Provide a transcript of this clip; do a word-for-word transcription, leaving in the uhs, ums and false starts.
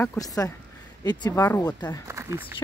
Ракурса эти ворота. И сейчас